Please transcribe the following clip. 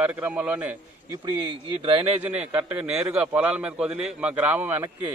కార్యక్రమంలోనే ఇప్పుడు ఈ డ్రైనేజీని కరెక్ట్గా నేరుగా పొలాల మీద వదిలి మా గ్రామం వెనక్కి.